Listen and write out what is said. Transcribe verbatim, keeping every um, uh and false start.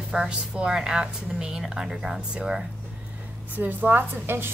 First floor and out to the main underground sewer. So there's lots of interesting.